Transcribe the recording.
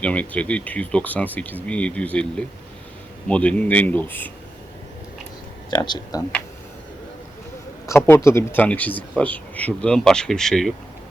Kilometrede 298.750, modelin en dolusu. Gerçekten. Kaportada bir tane çizik var. Şurada başka bir şey yok.